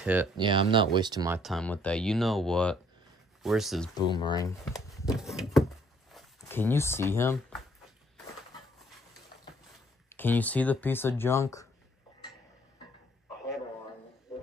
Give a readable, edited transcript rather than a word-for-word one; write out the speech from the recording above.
Yeah, I'm not wasting my time with that. You know what? Where's his boomerang? Can you see him? Can you see the piece of junk? Hold on.